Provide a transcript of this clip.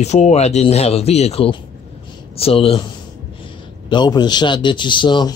Before, I didn't have a vehicle, so the opening shot that you saw,